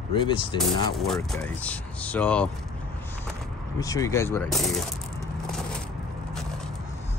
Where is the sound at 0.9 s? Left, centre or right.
Centre.